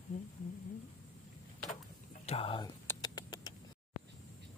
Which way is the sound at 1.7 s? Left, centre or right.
Left.